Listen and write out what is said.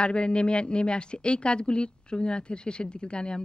বারে বারে নেমে নেমে আসছে। এই কাজগুলি রবীন্দ্রনাথের শেষের দিকের গানে আমরা।